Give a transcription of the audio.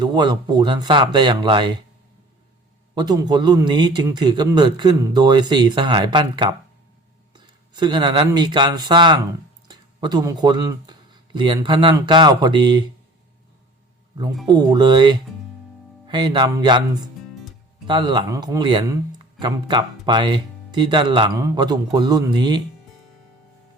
รู้ว่าหลวงปู่ท่านทราบได้อย่างไร วัตถุมงคลรุ่นนี้จึงถือกำเนิดขึ้นโดยสี่สหายบ้านกับ ซึ่งขณะนั้นมีการสร้างวัตถุมงคลเหรียญพระนั่งเกล้าพอดี หลวงปู่เลยให้นำยันด้านหลังของเหรียญกำกับไปที่ด้านหลังวัตถุมงคลรุ่นนี้